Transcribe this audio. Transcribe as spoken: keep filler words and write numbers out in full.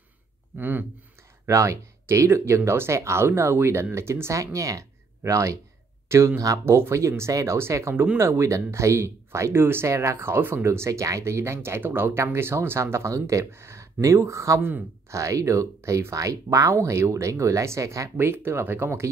Ừ. Rồi, chỉ được dừng đổ xe ở nơi quy định là chính xác nha. Rồi, trường hợp buộc phải dừng xe đổ xe không đúng nơi quy định thì phải đưa xe ra khỏi phần đường xe chạy, tại vì đang chạy tốc độ trăm cây số làm sao người ta phản ứng kịp. Nếu không thể được thì phải báo hiệu để người lái xe khác biết, tức là phải có một cái.